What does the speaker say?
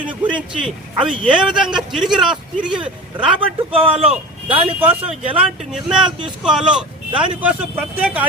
గురించి అవి ఏ విధంగా తిరిగి రాబట్టుకోవాలో, దానికోసం ఎలాంటి నిర్ణయాలు తీసుకోవాలో, దానికోసం ప్రత్యేక.